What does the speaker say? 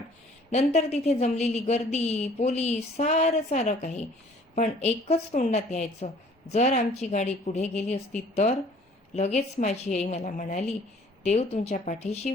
नंतर तिथे जमलेली गर्दी, पोलीस, सारं सारं काही. पण एकच तोंडात यायचं, जर आमची गाडी पुढे गेली असती तर? लगेच माझी आई मला म्हणाली, देव तुमच्या पाठीशी.